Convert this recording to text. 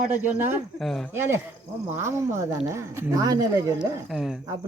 சொன்னா, ஏலே உன் மாமன் மக தானே, நான் என்ன சொல்ல.